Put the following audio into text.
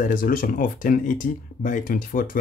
A resolution of 1080 by 2412.